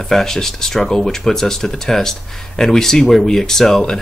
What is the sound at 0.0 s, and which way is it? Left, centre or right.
Speech, centre.